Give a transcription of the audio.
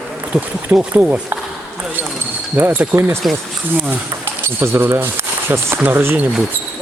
Кто у вас? Да, это какое место у вас? Седьмое. Ну, поздравляю. Сейчас награждение будет.